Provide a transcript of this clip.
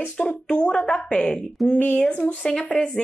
estrutura da pele, mesmo sem a presença